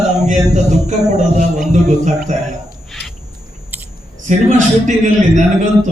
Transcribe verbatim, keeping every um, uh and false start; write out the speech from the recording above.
ನಮ್ಗೆ ಅಂತ ದುಃಖ ಪಡೋದ ಒಂದು ಗೊತ್ತಾಗ್ತಾ ಇಲ್ಲ. ಸಿನಿಮಾ ಶೂಟಿಂಗ್ ಅಲ್ಲಿ ನನಗಂತೂ.